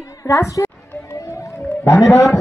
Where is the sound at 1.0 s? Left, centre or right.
Left.